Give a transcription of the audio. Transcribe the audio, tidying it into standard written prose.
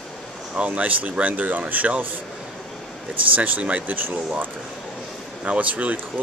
All nicely rendered on a shelf. It's essentially my digital locker. Now what's really cool